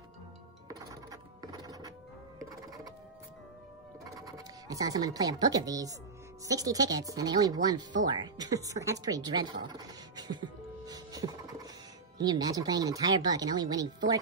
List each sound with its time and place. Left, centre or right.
0.7 s music: centre
4.0 s speech: centre
8.0 s a sound: centre
12.2 s speech: centre